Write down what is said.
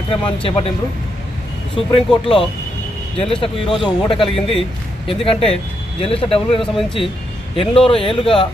కార్యక్రమాన్ని చేపట్టినారు. సుప్రీంకోర్టులో జర్నలిస్టులకు ఈరోజు ఊట కలిగింది. ఎందుకంటే జర్నలిస్టుల డబ్బులకు సంబంధించి ఎన్నో ఏళ్ళుగా.